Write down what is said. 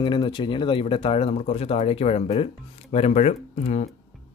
എങ്ങനെയെന്ന് വെച്ച് കഴിഞ്ഞാൽ ഇതാ ഇവിടെ താഴെ നമ്മൾ കുറച്ച് താഴേക്ക് വരുമ്പോൾ.